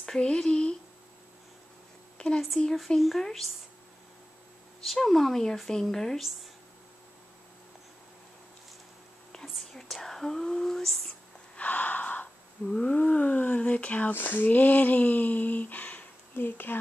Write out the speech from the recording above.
Pretty. Can I see your fingers? Show Mommy your fingers. Can I see your toes? Ooh, look how pretty. Look how